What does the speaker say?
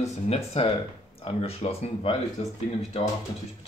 Netzteil angeschlossen, weil ich das Ding nämlich dauerhaft natürlich